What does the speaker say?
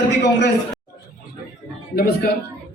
काँग्रेस. नमस्कार.